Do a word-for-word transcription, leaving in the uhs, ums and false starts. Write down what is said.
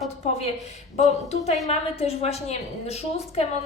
Podpowie, bo tutaj mamy też właśnie szóstkę.